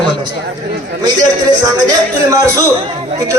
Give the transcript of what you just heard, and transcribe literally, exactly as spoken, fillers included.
म्हणस. मी जर तुला सांगत तुला मारसू. इथला.